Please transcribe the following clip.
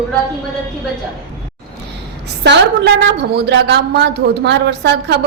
દોરડાથી મદદથી બચાવ્યા. સાવરકુંડલાના ભમોદરા ગામમાં ધોધમાર વરસાદ.